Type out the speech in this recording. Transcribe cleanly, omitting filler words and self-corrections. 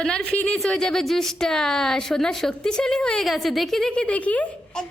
সোনার ফিনিশ হয়ে যাবে জুসটা। সোনার শক্তিশালী হয়ে গেছে। দেখি দেখি দেখি।